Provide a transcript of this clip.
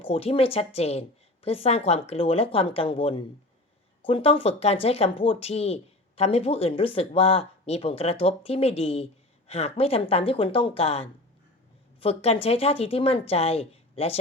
ขู่ที่ไม่ชัดเจน เพื่อสร้างความกลัวและความกังวล คุณต้องฝึกการใช้คำพูดที่ทำให้ผู้อื่นรู้สึกว่ามีผลกระทบที่ไม่ดี หากไม่ทำตามที่คุณต้องการ ฝึกการใช้ท่าทีที่มั่นใจและใช้